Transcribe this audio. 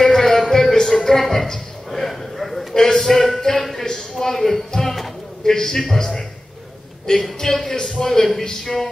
Être à la tête de ce grand parti. Et ce, quel que soit le temps que j'y passerai, et quelles que soient les missions.